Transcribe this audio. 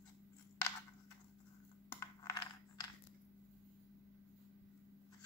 (no speech)